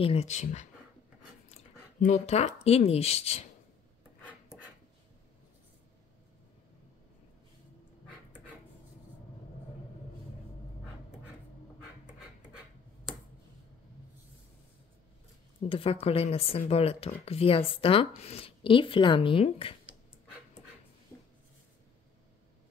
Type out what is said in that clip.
I lecimy. Nuta i liść. Dwa kolejne symbole to gwiazda i flaming.